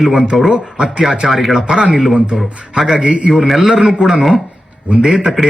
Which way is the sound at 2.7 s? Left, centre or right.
Right.